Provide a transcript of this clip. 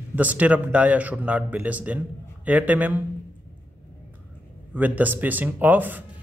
The stirrup dia should not be less than 8 mm with the spacing of